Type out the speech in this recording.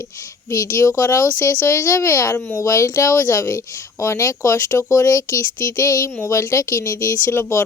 Video করাও শেষ হয়ে যাবে আর মোবাইলটাও যাবে। অনেক কষ্ট করে কিস্তিতে এই মোবাইলটা কিনে দিয়েছিল বর।